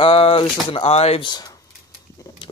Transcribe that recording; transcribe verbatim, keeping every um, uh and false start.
Uh, this is an Ives.